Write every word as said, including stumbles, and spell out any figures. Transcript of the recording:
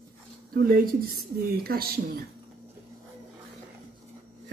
Do leite de, de caixinha.